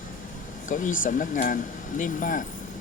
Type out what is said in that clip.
เก้าอี้สำนักงานนิ่มมาก